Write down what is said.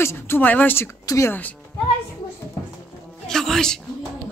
Tuğba yavaş çık. Tuğba yavaş. Yavaş çıkmasın. Yavaş.